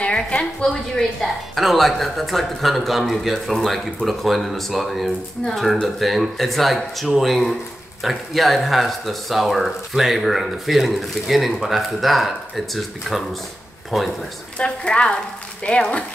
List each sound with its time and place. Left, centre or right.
0.0 s a woman's voice: left
1.2 s speech: centre
14.6 s a woman's voice: centre